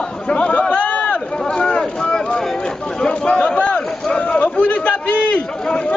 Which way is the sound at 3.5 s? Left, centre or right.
Left.